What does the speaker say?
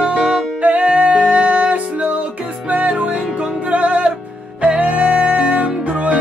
Es lo que espero encontrar. Entro.